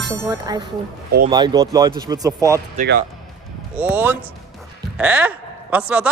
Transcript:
Sofort iPhone. Oh mein Gott, Leute, ich würde sofort, Digga. Und? Hä? Was war das?